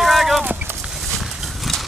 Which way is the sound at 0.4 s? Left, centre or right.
Right.